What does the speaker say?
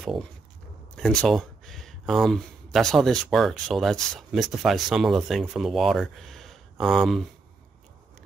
And so that's how this works. So that's mystifies some of the thing from the water.